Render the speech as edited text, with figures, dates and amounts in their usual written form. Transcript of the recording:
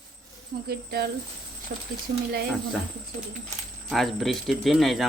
মুগের ডাল সব কিছু মিলাই ভুনা খিচুড়ি। আজ বৃষ্টির দিন, এই যে।